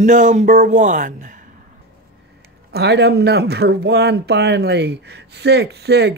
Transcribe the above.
Number one. Item number one, finally. 6, 6,